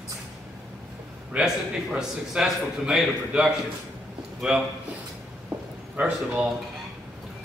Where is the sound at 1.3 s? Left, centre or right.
Centre.